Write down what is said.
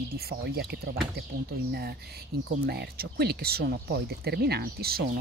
Foglia che trovate appunto in commercio. Quelli che sono poi determinanti sono